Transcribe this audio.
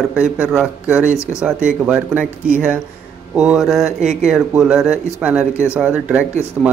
पर रख कर इसके साथ एक वायर कनेक्ट की है और एक एयर कूलर इस पैनल के साथ डायरेक्ट इस्तेमाल।